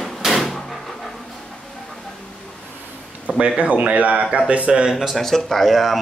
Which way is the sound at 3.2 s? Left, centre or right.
Right.